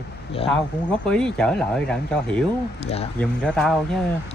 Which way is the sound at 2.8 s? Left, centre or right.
Centre.